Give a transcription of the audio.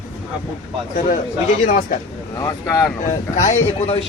तर विजयजी, नमस्कार. नमस्कार, नमस्कार. काय 1900